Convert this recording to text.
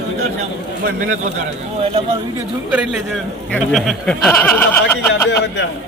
મહેનત વધારે છે. એટલે અમારો વિડીયો ઝૂમ કરી લેજો. બાકી ગયા બે બધા.